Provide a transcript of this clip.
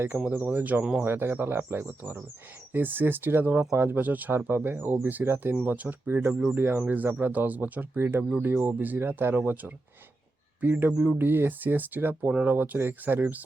তারিখের মধ্যে তোমাদের জন্ম হয়ে থাকে, তাহলে অ্যাপ্লাই করতে পারবে। এসসি এসটিরা তোমরা 5 বছর ছাড় পাবে, ওবিসিরা 3 বছর, পিডব্লিউডি আনরিজার্ভরা 10 বছর, পিডব্লিউডি ওবিসিরা 13 বছর, পিডব্লিউডি এসসি এসটিরা 15 বছর, এক্স সার্ভিস।